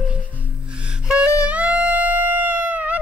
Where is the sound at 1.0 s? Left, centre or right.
Right.